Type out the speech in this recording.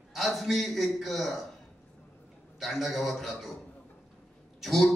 आज मी एक तांडा गावात राहतो. छोट.